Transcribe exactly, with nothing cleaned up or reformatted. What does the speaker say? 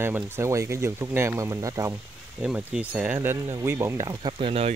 Mình sẽ quay cái vườn thuốc nam mà mình đã trồng để mà chia sẻ đến quý bổn đạo khắp nơi.